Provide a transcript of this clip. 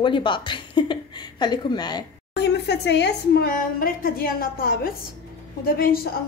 هو اللي باقي. خليكم معايا. المهم الفتيات، المريقه ديالنا طابت، ودابا ان شاء الله.